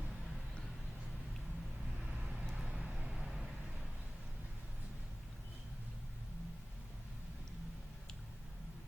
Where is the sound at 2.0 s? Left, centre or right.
Right.